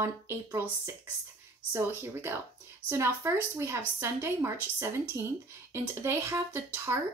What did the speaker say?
On April 6th. So here we go. So now first we have Sunday, March 17th, and they have the Tarte.